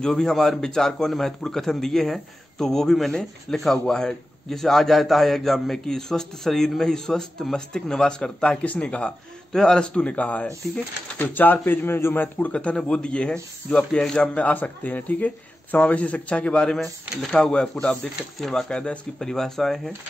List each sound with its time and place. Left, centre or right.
0.0 s a man's voice: centre
10.6 s a man's voice: centre
11.1 s speech: left
12.4 s a man's voice: left; by 19.9 s centre